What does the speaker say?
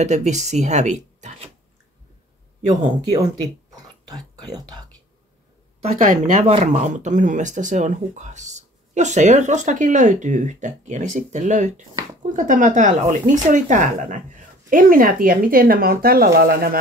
Vissiin hävittänyt. Johonkin on tippunut taikka jotakin. Taikka en minä varmaan ole, mutta minun mielestä se on hukassa. Jos se jostakin löytyy yhtäkkiä, niin sitten löytyy. Kuinka tämä täällä oli? Niin se oli täällä näin. En minä tiedä, miten nämä on tällä lailla nämä.